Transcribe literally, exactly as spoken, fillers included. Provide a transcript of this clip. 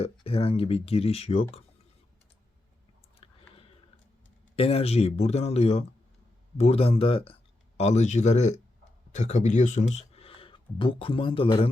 Herhangi bir giriş yok. Enerjiyi buradan alıyor. Buradan da alıcıları takabiliyorsunuz. Bu kumandaların.